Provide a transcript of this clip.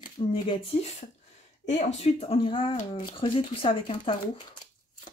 négatif. Et ensuite, on ira creuser tout ça avec un tarot.